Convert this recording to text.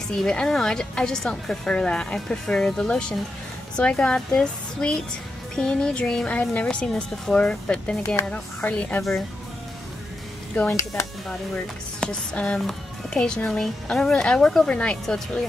But I don't know, I just don't prefer that. I prefer the lotion. So I got this Sweet Peony Dream. I had never seen this before, but then again, I don't hardly ever go into Bath and Body Works. Just occasionally. I work overnight, so it's really